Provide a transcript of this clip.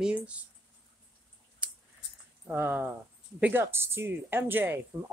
Muse. Big ups to MJ from